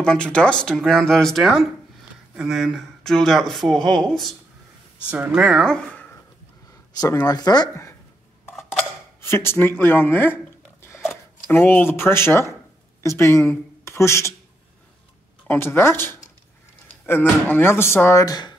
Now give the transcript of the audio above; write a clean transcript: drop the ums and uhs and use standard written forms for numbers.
A bunch of dust and ground those down, and then drilled out the four holes. So now, something like that fits neatly on there, and all the pressure is being pushed onto that. And then on the other side,